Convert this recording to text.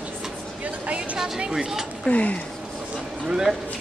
Are you traveling? You there?